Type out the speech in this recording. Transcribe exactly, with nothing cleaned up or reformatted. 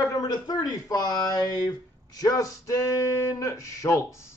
Number to thirty-five, Justin Schultz.